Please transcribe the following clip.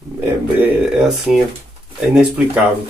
É assim, é inexplicável.